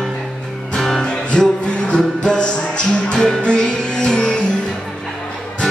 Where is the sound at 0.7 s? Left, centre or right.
Centre.